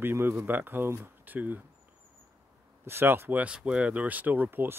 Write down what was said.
Be moving back home to the southwest, where there are still reports.